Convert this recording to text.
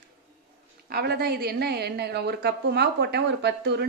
அவ்வளோதான். இது என்ன ஒரு கப்பு மாவு போட்டேன், ஒரு 10 உருண்டை.